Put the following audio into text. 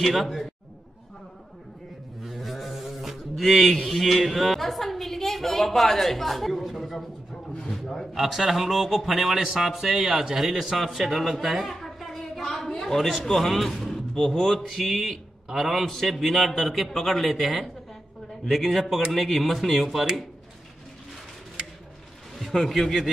देखिएगा, देखिएगा। दर्शन मिल गए। बाबा आ जाए। अक्सर हम लोगों को फने वाले सांप से या जहरीले सांप से डर लगता है और इसको हम बहुत ही आराम से बिना डर के पकड़ लेते हैं, लेकिन इसे पकड़ने की हिम्मत नहीं हो पा रही क्योंकि।